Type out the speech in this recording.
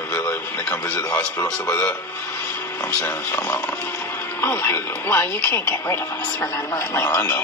Like, when they come visit the hospital and stuff like that. You know what I'm saying? So I'm out. Oh my! Well, you can't get rid of us, remember? Like, No, I know.